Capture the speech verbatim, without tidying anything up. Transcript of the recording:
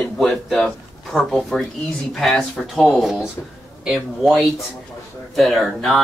With the purple for E Z Pass for tolls, and white that are not.